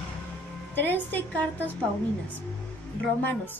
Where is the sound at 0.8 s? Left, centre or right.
Left.